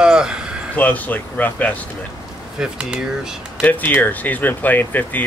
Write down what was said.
Closely, rough estimate. 50 years. 50 years. He's been playing 50